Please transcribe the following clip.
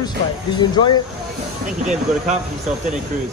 Fight. Did you enjoy it? I think he gave a good account for himself, didn't he, Cruz?